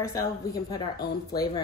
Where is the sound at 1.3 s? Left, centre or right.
Centre.